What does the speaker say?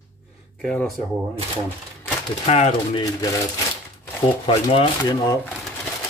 Kell az, ahol van, itt van. Egy 3-4 gerezd fokhagyma. Én a